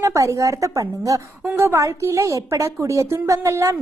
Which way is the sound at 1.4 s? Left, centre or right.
Right.